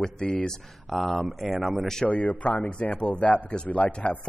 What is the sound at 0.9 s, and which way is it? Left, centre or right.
Speech, centre.